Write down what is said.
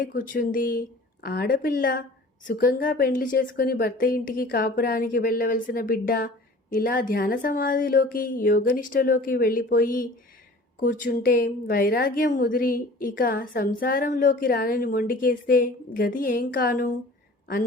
కూర్చుంది. ఆడపిల్ల సుఖంగా పెండ్లి చేసుకుని భర్త ఇంటికి కాపురానికి వెళ్ళవలసిన బిడ్డ ఇలా ధ్యాన సమాధిలోకి యోగనిష్టలోకి వెళ్ళిపోయి కూర్చుంటే వైరాగ్యం ముదిరి ఇక సంసారంలోకి రానని మొండికేస్తే గతి ఏం కాను?